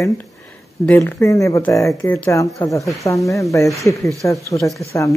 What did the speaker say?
Delphi ने बताया कि चांद कजाकिस्तान में 82% सूरज के सामने।